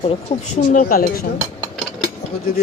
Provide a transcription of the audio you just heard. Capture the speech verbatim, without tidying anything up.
করে খুব সুন্দর কালেকশন। তারপর যদি।